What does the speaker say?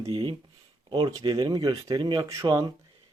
Diyeyim. Orkidelerimi göstereyim. Yak şu an.